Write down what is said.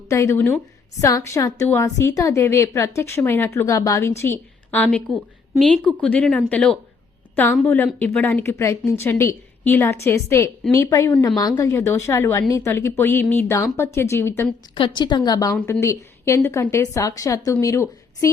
ముత్తైదువును సాక్షాత్తు ఆ సీతాదేవే ప్రత్యక్షమైనట్లుగా భావించి ఆమెకు మీకు కుదిరినంతలో తాంబూలం ఇవ్వడానికి ప్రయత్నించండి. ఇలా చేస్తే మీపై ఉన్న మాంగళ్య దోషాలు అన్నీ తొలగిపోయి మీ దాంపత్య జీవితం ఖచ్చితంగా బాగుంటుంది. ఎందుకంటే సాక్షాత్తు మీరు.